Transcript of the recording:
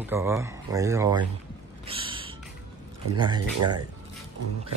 Cửa nghỉ thôi. Hôm nay ngày cũng khá.